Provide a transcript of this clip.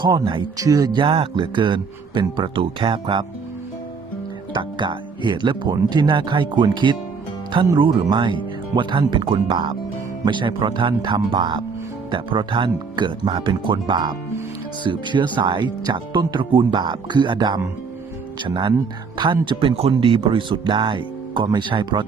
ข้อไหนเชื่อยากเหลือเกินเป็นประตูแคบครับ ตรรกะเหตุและผลที่น่าใคร่ควรคิด ท่านรู้หรือไม่ว่าท่านเป็นคนบาป ไม่ใช่เพราะท่านทำบาป แต่เพราะท่านเกิดมาเป็นคนบาป สืบเชื้อสายจากต้นตระกูลบาปคืออดัม ฉะนั้นท่านจะเป็นคนดีบริสุทธิ์ได้ ก็ไม่ใช่เพราะ